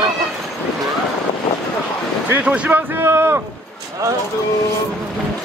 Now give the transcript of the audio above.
뒤에 조심하세요.